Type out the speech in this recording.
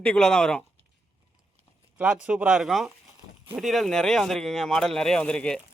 50க்குள்ளே தான் வரும். கிளாத் சூப்பராக இருக்கும். மெட்டீரியல் நிறைய வந்திருக்குங்க. மாடல் நிறைய வந்திருக்கு.